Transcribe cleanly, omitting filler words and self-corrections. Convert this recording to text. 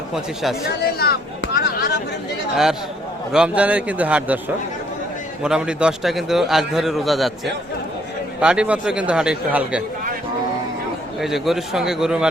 25 আছে। আর রমজানের কিন্তু হাট দর্শক, মোটামুটি 10টা কিন্তু আজ ধরে রোজা যাচ্ছে। পাটিপত্র কিন্তু হাটে একটু হালকা। এই যে গরুর সঙ্গে গরুর।